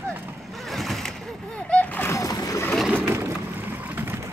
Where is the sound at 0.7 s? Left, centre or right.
Centre.